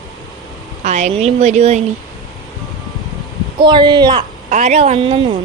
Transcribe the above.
ആരെങ്കിലും വരുമോ ഇനി? കൊള്ളാം, ആരോ വന്നെന്ന് തോന്നുന്നു.